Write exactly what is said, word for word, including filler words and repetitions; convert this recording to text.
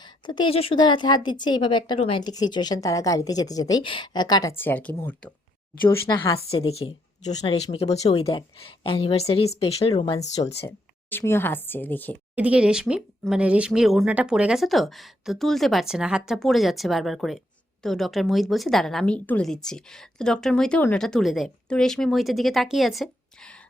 তো তেজও সুধার হাতে হাত দিচ্ছে। এইভাবে একটা রোম্যান্টিক সিচুয়েশন তারা গাড়িতে যেতে যেতেই কাটাচ্ছে আর কি মুহূর্ত। জ্যোৎস্না হাসছে দেখে। জ্যোৎস্না রেশমিকে বলছে, ওই দেখ, anniversary special romance চলছে। রেশমিও হাসছে দেখে। এদিকে রেশমি, মানে রেশমির ওড়নাটা পড়ে গেছে তো, তো তুলতে পারছে না, হাতটা পড়ে যাচ্ছে বারবার করে। তো ডক্টর মোহিত বলছে, দাঁড়ান আমি তুলে দিচ্ছি। তো ডক্টর মোহিত ওড়নাটা তুলে দেয়। তো রেশমি মোহিতের দিকে তাকিয়ে আছে।